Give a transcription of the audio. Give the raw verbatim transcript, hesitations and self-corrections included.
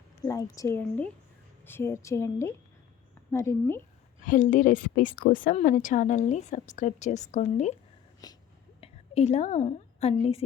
Like చేయండి, share చేయండి. మరిన్ని హెల్దీ రెసిపీస్ కోసం మన ఛానల్ని సబ్స్క్రైబ్ చేసుకోండి. ఇలా అన్ని.